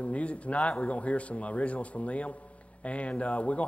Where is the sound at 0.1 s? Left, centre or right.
Left.